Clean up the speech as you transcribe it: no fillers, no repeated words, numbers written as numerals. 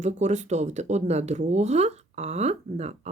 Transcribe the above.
Використовувати 1 друга А на.